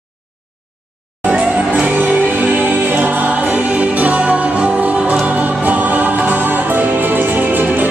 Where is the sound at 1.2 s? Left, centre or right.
Right.